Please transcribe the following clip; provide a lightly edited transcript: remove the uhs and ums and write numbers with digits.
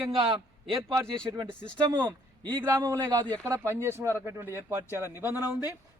ఏర్పాటు చేసేటువంటి సిస్టము ఈ గ్రామంలో కాదు, ఎక్కడ పనిచేసిన రకమైనటువంటి ఏర్పాటు చేయాలని నిబంధన ఉంది.